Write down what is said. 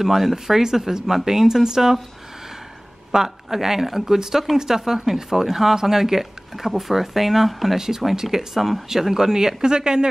Of mine in the freezer for my beans and stuff. But again, a good stocking stuffer. I'm going to fold it in half. I'm going to get a couple for Athena. I know she's wanting to get some. She hasn't got any yet because again, they're